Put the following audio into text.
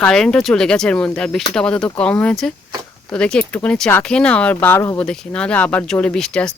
কারেন্টও চলে গেছে এর মধ্যে, আর বৃষ্টিটা আপাতত কম হয়েছে। তো দেখি একটুখানি চা খেয়ে না আবার বার হবো দেখি, নাহলে আবার জোরে বৃষ্টি আসতে।